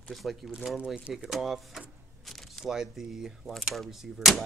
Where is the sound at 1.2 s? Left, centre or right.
Centre.